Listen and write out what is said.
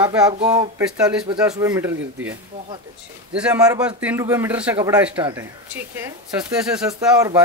यहाँ पे आपको 45-50 रुपये मीटर गिरती है। बहुत अच्छे। जैसे हमारे पास 3 रुपये मीटर से कपड़ा स्टार्ट है। ठीक है। सस्ते से सस्ता और।